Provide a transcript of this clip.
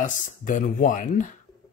Less than 1.